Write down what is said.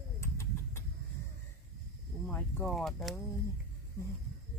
Oh my god เด้อ